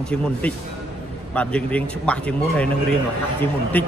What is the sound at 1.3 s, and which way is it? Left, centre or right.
Speech, centre.